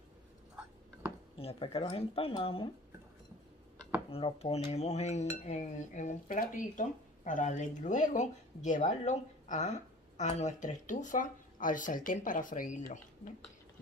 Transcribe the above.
Después que los empanamos, los ponemos en un platito para luego llevarlo a nuestra estufa, al sartén para freírlo.